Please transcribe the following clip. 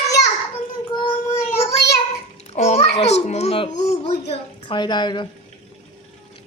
Yok. Bu yok. Olmaz aşkım, onlar Bu yok. ayrı ayrı.